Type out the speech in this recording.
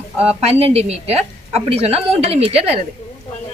12 metre. அப்படி சொன்னா 3 metre வருது.